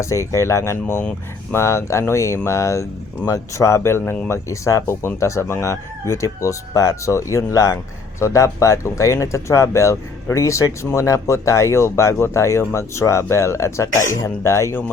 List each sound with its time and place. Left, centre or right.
0.0 s speech: left